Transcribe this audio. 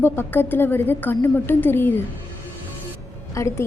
பக்கத்தில் வருது, கண்ணு மட்டும் தெரியுது. அடுத்து.